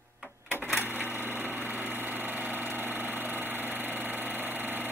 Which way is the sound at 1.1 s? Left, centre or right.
Right.